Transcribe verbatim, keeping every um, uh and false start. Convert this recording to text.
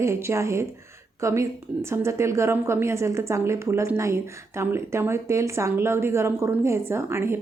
घ्यायचे आहेत. कमी समजा तेल गरम कमी असेल तर चांगले फुलत नाहीत, त्यामुळे त्यामुळे तेल चांगलं अगदी गरम करून घ्यायचं आणि हे.